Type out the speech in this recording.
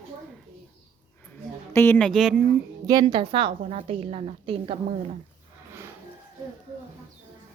ตีนน่ะเย็น เย็นแต่เช้าพุ่นนะตีนแล้วนะตีนกับมือแล้ว